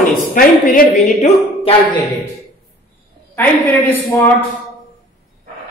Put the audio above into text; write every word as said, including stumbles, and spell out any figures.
Is time period, we need to calculate it. Time period is what?